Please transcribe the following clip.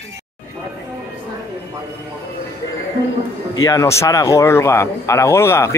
Y a nos Aragolga. Aragolga.